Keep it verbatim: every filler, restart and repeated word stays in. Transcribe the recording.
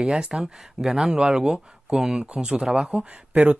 Ya están ganando algo con, con su trabajo, pero.